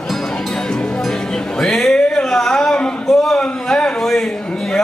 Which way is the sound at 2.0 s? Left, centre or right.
Centre.